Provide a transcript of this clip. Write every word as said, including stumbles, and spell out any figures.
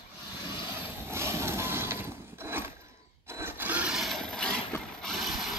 (no speech)